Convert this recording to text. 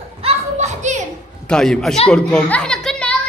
آخر واحدين. طيب أشكركم. إحنا كنا.